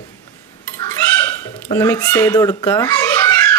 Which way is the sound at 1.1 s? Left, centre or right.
Centre.